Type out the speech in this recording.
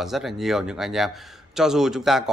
Rất là nhiều những anh em, cho dù chúng ta có.